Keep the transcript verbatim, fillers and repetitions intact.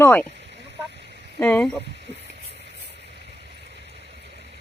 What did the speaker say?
หน่อย เออ